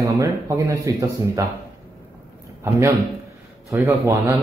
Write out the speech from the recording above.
함을 확인할 수 있었습니다. 반면 저희가 고안한